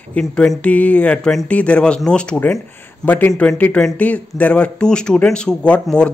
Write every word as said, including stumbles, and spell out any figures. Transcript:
In twenty twenty there was no student, but in twenty twenty there were two students who got more.